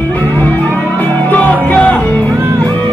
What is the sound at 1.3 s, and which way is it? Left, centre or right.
Music, left.